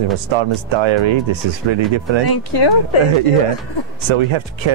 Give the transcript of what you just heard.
It was Starmus Diary. This is really different. Thank you. Thank you. Yeah. So we have to